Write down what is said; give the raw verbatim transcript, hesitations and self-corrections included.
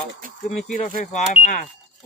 คือมีขี่รถไฟฟ้ามา